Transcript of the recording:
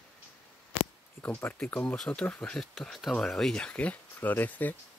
Y compartir con vosotros pues esto, esta maravilla que florece.